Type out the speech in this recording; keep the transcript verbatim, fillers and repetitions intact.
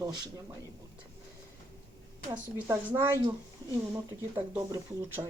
Відношення має бути. Я собі так знаю, і воно тоді так добре виходить.